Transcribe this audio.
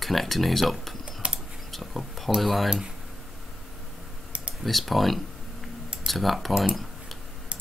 Connecting these up. So I've got polyline, this point to that point.